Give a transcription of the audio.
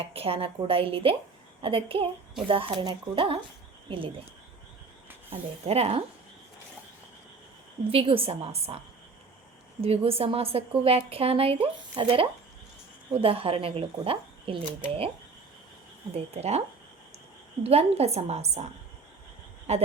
ವ್ಯಾಖ್ಯಾನ ಕೂಡ ಇಲ್ಲಿದೆ, ಅದಕ್ಕೆ ಉದಾಹರಣೆ ಕೂಡ ಇಲ್ಲಿದೆ. ಅದೇ ಥರ ದ್ವಿಗು ಸಮಾಸ, ದ್ವಿಗು ಸಮಾಸಕ್ಕೂ ವ್ಯಾಖ್ಯಾನ ಇದೆ, ಅದರ ಉದಾಹರಣೆಗಳು ಕೂಡ ಇಲ್ಲಿದೆ. ಅದೇ ಥರ ದ್ವಂದ್ವ ಸಮಾಸ.